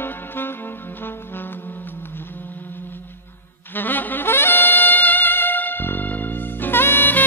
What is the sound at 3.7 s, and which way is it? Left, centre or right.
Saxophone, left.